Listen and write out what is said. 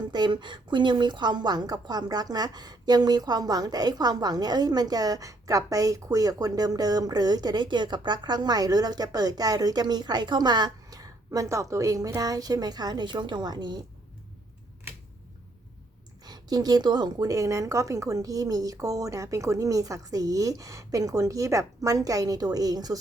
เต็มๆคุณยังมีความหวังกับความรักนะ ยังมีความหวังแต่ไอ้ความหวังเนี่ยเอ้ยมันจะกลับไปคุยกับคนเดิมๆหรือจะได้เจอกับรักครั้งใหม่ หรือเราจะเปิดใจหรือจะมีใครเข้ามา มันตอบตัวเองไม่ได้ใช่ไหมคะ ในช่วงจังหวะนี้ จริงๆ ตัวของคุณเองนั้นก็เป็นคนที่มีอีโก้นะ เป็นคนที่มีศักดิ์ศรี เป็นคนที่แบบมั่นใจในตัวเอง